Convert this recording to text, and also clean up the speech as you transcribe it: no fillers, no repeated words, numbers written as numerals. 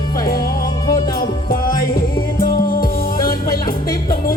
มองเขาดับไฟ นอน เดินไปรับติ๊บตรงนู้น